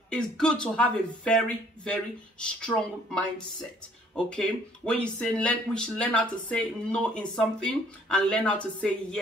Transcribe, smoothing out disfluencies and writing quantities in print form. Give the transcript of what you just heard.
It's good to have a very, very strong mindset. Okay, when you say we should learn how to say no in something and learn how to say yes.